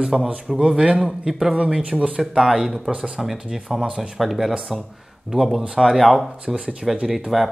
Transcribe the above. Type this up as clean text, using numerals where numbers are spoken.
Informações para o governo e provavelmente você está aí no processamento de informações para a liberação do abono salarial. Se você tiver direito, vai.